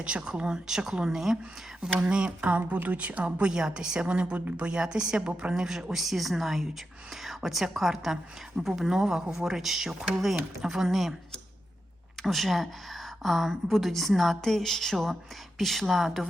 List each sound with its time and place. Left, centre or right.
0.0 s a woman's voice: centre
1.8 s a woman's voice: centre
2.6 s a woman's voice: right; by 11.1 s centre
12.2 s speech: centre